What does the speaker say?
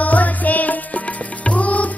છે.